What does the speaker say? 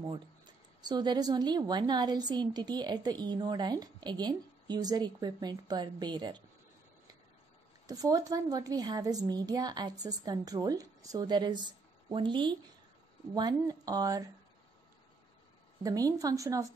Mode. So there is only one RLC entity at the eNode and again user equipment per bearer. The fourth one what we have is media access control. So there is only one, or the main function of